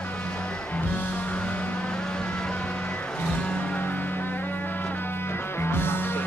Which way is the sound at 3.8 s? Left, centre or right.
Left.